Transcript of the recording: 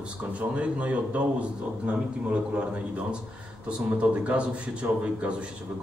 Skończonych. No i od dołu, od dynamiki molekularnej idąc, to są metody gazów sieciowych, gazu sieciowego.